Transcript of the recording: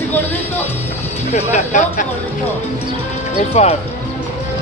Gordito. Gordito. 8-5.